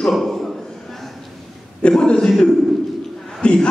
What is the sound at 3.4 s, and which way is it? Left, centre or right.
Speech, left.